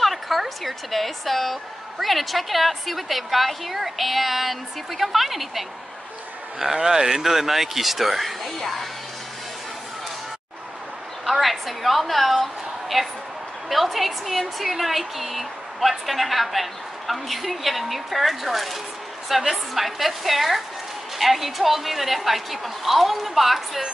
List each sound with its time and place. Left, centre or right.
0.0 s a woman's voice: centre
11.2 s a woman's voice: centre